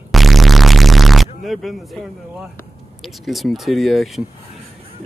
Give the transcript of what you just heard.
I've never been this hard in my life. Let's get some titty action.